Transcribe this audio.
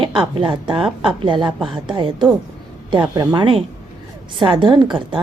आपला ताप आपल्याला पाहता येतो, त्याप्रमाणे साधन करताना.